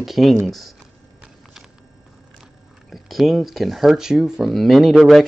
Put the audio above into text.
Kings. The Kings can hurt you from many directions.